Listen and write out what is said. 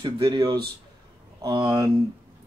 YouTube videos on